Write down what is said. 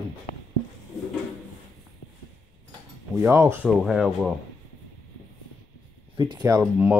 We also have a 50 caliber